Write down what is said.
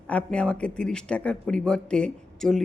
আপনি আমাকে 30 টাকার পরিবর্তে 40।